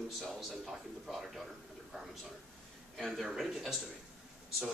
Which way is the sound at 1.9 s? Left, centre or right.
Centre.